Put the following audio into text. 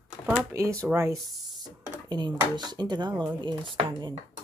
Pap is rice in English. In Tagalog is kanin.